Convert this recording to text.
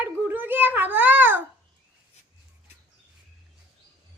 গুঁড়ো দিয়ে খাবো।